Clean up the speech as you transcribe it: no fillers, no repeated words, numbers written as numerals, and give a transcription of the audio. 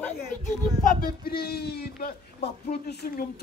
Mede nipa bebree ma produce nnwom.